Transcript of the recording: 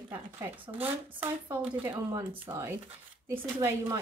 That effect. So once I folded it on one side, this is where you might